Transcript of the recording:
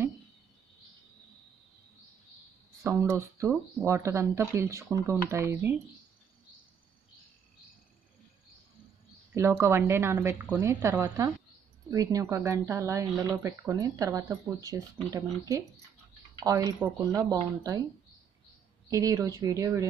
Sound వస్తూ water అంతా పీల్చుకుంటూ ఉంటాయి ఇవి. ఇలా ఒక 1 డే నానబెట్టుకొని తర్వాత వీటిని ఒక గంట అలా ఎండలో పెట్టుకొని తర్వాత పూజ చేసుకుంటే మనకి ఆయిల్ పోకుండా బాగుంటాయి. ఇది ఈరోజు వీడియో.